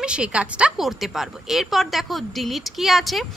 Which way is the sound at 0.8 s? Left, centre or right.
Centre.